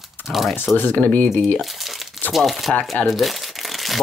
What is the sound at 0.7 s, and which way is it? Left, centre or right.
Speech, left.